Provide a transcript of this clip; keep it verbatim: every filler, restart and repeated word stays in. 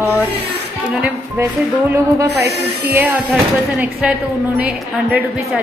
और इन्होंने वैसे दो लोगों का फाइव फिफ्टी है और third person extra है तो उन्होंने hundred rupees charge.